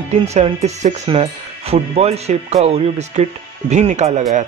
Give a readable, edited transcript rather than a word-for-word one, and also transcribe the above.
1976 में football shape का Oreo biscuit भी निकाला गया।